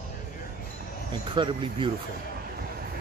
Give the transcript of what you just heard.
Incredibly beautiful.